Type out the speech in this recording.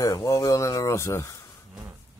Yeah, what are we on in the Rossa?